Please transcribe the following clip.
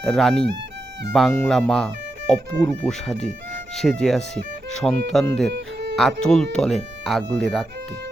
রানী বাংলা মা অপূর্ব সাজে সেজে আছে সন্তানদের আঁচল তলে আগলে রাখতে।